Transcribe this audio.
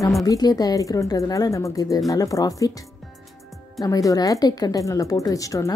நம்ம வீட்டிலேயே தயாரிக்கிறோன்றதுனால நமக்கு இது நல்ல ப்ராஃபிட். நம்ம இது ஒரு ஏர்டைட் கண்டெய்னரில் போட்டு வச்சிட்டோன்னா.